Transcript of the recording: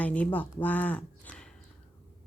นี้บอกว่า